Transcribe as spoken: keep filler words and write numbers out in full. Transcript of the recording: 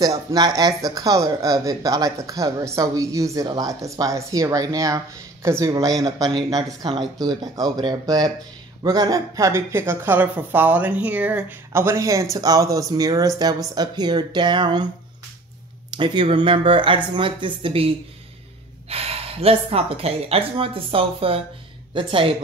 Not as the color of it, but I like the cover, so we use it a lot. That's why it's here right now, because we were laying up on it and I just kinda like threw it back over there. But we're gonna probably pick a color for fall in here. I went ahead and took all those mirrors that was up here down. If you remember, I just want this to be less complicated. I just want the sofa, the table.